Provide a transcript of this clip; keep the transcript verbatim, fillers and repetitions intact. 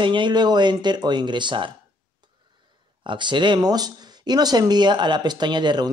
Y luego Enter o ingresar. Accedemos y nos envía a la pestaña de reuniones.